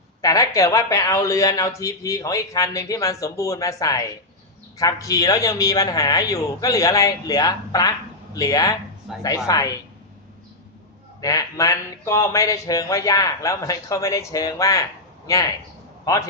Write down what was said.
แต่ถ้าเกิดว่าไปเอาเรือนเอา TP ของอีกคันหนึ่งที่มันสมบูรณ์มาใส่ ขับขี่แล้วยังมีปัญหาอยู่ก็เหลืออะไรเหลือปลั๊กเหลือสายไฟ นะมันก็ไม่ได้เชิงว่ายากแล้วมันก็ไม่ได้เชิงว่าง่ายเพราะ